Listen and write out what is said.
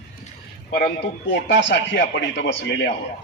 परंतु पोटासाठी आपण इथं बसलेले आहोत.